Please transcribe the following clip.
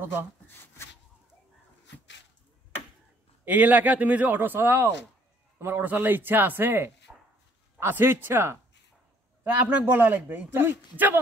এই এলাকায় তুমি যে অটো চালাও, তোমার অটো চালার ইচ্ছা আছে? আছে ইচ্ছা? তা আপনাকে বলা লাগবে। তুমি।